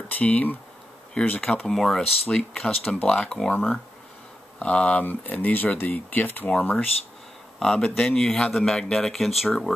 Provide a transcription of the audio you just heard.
Team. Here's a couple more, a Slique custom black warmer. And these are the gift warmers. But then you have the magnetic insert where